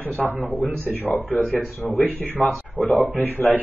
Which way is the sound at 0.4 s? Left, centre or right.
Left.